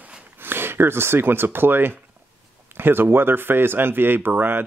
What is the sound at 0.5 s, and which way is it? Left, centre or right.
Speech, right.